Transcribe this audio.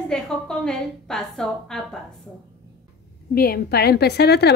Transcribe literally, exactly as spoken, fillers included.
Les dejo con el paso a paso. Bien, para empezar a trabajar.